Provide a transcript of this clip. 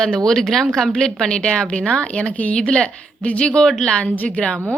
அந்த 1 gram complete பண்ணிட்டேன் அப்படின்னா எனக்கு இதில் டிஜிகோல்டில் 5 கிராமும்.